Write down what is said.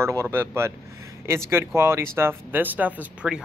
A little bit, but it's good quality stuff. This stuff is pretty